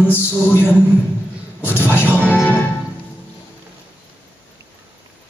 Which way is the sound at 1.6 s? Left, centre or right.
Right.